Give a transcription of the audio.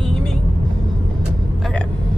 Okay.